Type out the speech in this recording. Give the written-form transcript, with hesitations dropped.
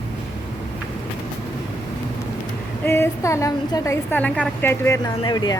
സ്ഥലം ചേട്ടാ, ഈ സ്ഥലം കറക്റ്റായിട്ട് വരണമെന്ന് എവിടെയാ?